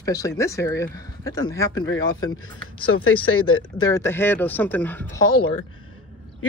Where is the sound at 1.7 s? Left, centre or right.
Left.